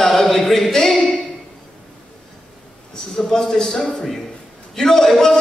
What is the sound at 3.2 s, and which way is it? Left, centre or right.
Speech, centre.